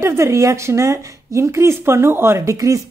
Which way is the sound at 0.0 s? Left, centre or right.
Right.